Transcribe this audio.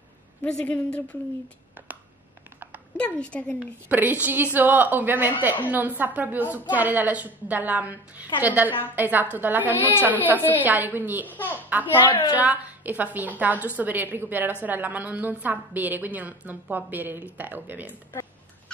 Basta che non troppo lo metti. Dammi sta cannuccia. Preciso, ovviamente non sa proprio succhiare dalla, cioè esatto, dalla cannuccia non sa succhiare, quindi appoggia e fa finta, giusto per ricopiare la sorella, ma non sa bere, quindi non può bere il tè, ovviamente.